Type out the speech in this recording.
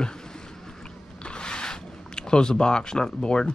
Close the box, not the board.